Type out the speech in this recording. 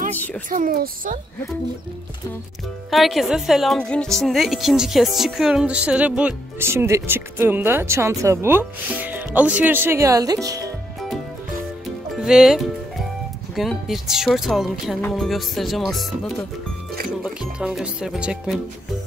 Tişört. Tam olsun. Herkese selam. Gün içinde ikinci kez çıkıyorum dışarı. Bu şimdi çıktığımda çanta bu. Alışverişe geldik. Ve bugün bir tişört aldım kendim, onu göstereceğim aslında da. Durun bakayım tam gösterebilecek miyim?